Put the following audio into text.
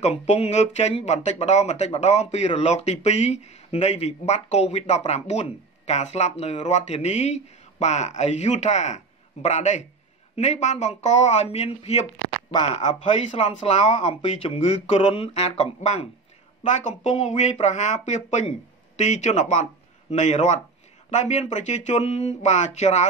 កំពុងងើបចេញបន្តិចម្ដងបន្តិចម្ដងពីរលកទី2នៃវិបត្តិ COVID-19។ ការស្លាប់នៅរដ្ឋធានីបាទយូតាប្រាដេសនេះបានបង្កឲ្យមានភាពបាទអភ័យស្លន់ស្លោអំពីជំងឺគ្រុនអាថ៌កំបាំងដែលកំពុងវាយប្រហារពាសពេញទីជនបទនៃរដ្ឋដែលមានប្រជាជនបាទច្រើន។